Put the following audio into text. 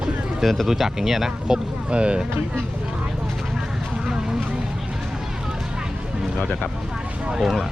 เดินจตุจักรอย่างเงี้ยนะครบเออ เราจะกลับโค้งละ